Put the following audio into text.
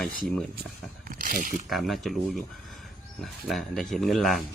40,000นะใครติดตามน่าจะรู้อยู่ นะได้เห็นเงินล้าน